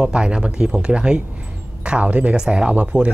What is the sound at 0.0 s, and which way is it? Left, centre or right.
Speech, centre.